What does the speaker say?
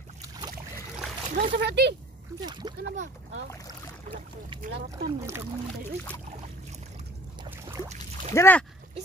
Ano sa berarti? Ito na ba? Ah. Bulak. Dara.